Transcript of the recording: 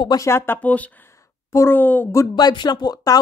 Ba siya, tapos puro good vibes lang po.